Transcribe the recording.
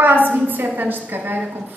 Quase 27 anos de carreira como